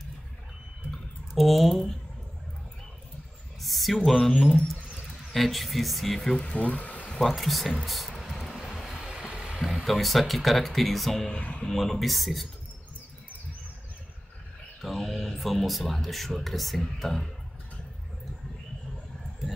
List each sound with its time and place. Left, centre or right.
1.3 s speech: centre
3.6 s a sound: centre
4.4 s speech: centre
6.5 s speech: left
7.2 s speech: centre
7.8 s a sound: centre
8.7 s vehicle: centre
9.8 s speech: centre
14.8 s speech: centre